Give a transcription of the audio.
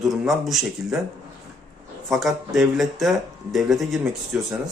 Durumlar bu şekilde. Fakat devlete girmek istiyorsanız.